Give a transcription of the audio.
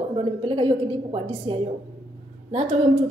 Ndo nimepeleka hiyo clip kwa DCIO. Na hata huyo mtu.